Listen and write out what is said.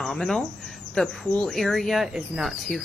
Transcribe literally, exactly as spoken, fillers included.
Phenomenal. The pool area is not too